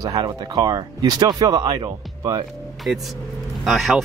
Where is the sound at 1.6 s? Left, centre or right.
Right.